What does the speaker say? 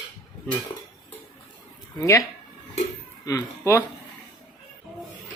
ம், இங்கே. ம், போ.